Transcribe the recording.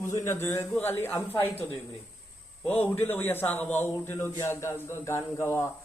বুঝইন না, দুইগু খালি আমি পাই তো দুইগুরে। ও হোটেলো গিয়া চা খাওয়া, ও হোটেলো গিয়া গান গাওয়া।